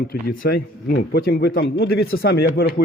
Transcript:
Тоді цей. Ну, потім ви там, ну дивіться самі, як ви рахуєте.